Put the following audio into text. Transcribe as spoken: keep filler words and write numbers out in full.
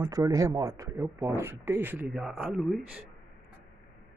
Controle remoto. Eu posso desligar a luz.